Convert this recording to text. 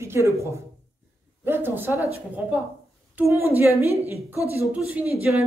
Expliquait le prof. Mais là, t'es en صلاة, je comprends pas. Tout le monde dit آمين, et quand ils ont tous fini de dire.